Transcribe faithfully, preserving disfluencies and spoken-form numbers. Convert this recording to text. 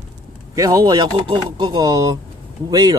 幾好喎，有嗰嗰嗰個 Waylo。